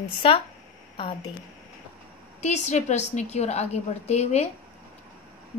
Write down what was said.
हिंसा आदि। तीसरे प्रश्न की ओर आगे बढ़ते हुए।